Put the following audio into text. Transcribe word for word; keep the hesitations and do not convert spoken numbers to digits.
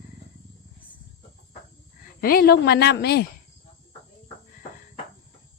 เฮ้ยลงมานับไหม